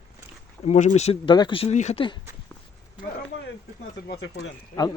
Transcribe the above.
Може, ми далеко сюди їхати? На трамваї 15-20 хвилин. А,